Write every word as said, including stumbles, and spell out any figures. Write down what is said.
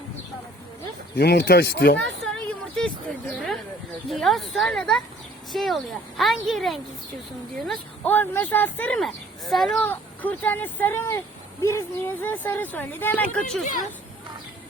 Diyoruz. Yumurta istiyor. Ondan sonra yumurta istiyor diyorum. Diyor. Sonra da şey oluyor. Hangi renk istiyorsun diyorsunuz. O mesela sarı mı? Sarı o kurt anne sarı mı? Birinize sarı söyledi. Hemen kaçıyorsunuz.